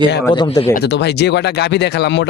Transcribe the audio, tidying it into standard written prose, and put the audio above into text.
হ্যাঁ, প্রথম থেকে। আচ্ছা, তো ভাই যে কয়টা গাভী দেখালাম।